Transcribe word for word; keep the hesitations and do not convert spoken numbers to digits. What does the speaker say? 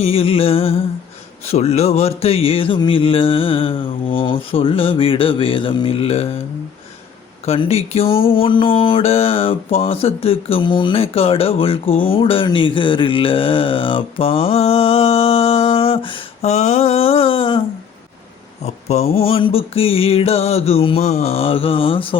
இல்லை, சொல்ல வார்த்தை ஏதும் இல்லை, உன் சொல்ல விட வேதம் இல்லை. கண்டிக்கும் உன்னோட பாசத்துக்கு முன்னே கடவுள் கூட நிகரில்லை அப்பா. ஆ, அப்பாவும் அன்புக்கு ஈடாகுமா ஆகாசம்.